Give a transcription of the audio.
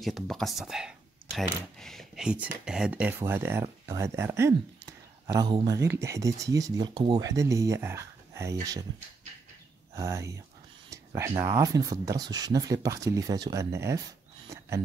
كيطبق السطح. Très bien، حيت هاد F وهاد R وهاد RM راه هما غير الاحداثيات ديال قوة وحده اللي هي R. ها هي شباب، ها هي. راه حنا عارفين في الدرس وشفنا في les parties اللي فاتوا ان F.